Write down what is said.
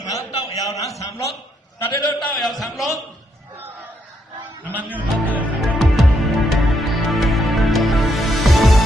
ၼႃႇ တဝ်ႈဢႅဝ်ၼႃႇ သၢမ်လွပ်ႈ တႃႇတေလိူဝ်တဝ်ႈဢႅဝ်သၢမ်လွပ်ႈ ၼမ်ႉမၼ်းၼႆႉ။